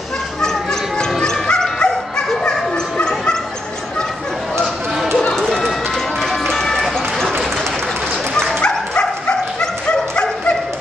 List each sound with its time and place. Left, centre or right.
0.4 s dog: centre
3.0 s bow-wow: centre
4.6 s a sound: centre
6.5 s run: centre
8.5 s bow-wow: left